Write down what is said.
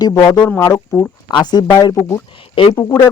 বদর মারকপুর আসিফ ভাইয়ের পুকুর। এই পুকুরে